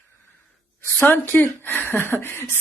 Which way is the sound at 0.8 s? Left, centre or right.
Left.